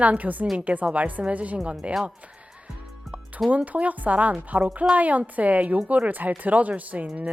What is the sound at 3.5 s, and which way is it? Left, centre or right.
A woman's voice, right.